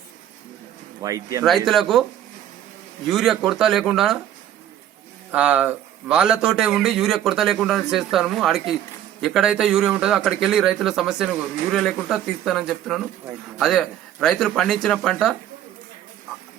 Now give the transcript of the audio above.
వైద్యం. రైతులకు యూరియా కొరత లేకుండా వాళ్ళతోటే ఉండి యూరియా కొరత లేకుండా చేస్తాను. ఆడికి ఎక్కడైతే యూరియా ఉంటుందో అక్కడికి వెళ్ళి రైతుల సమస్యను యూరియా లేకుండా తీస్తానని చెప్తున్నాను. అదే రైతులు పండించిన పంట.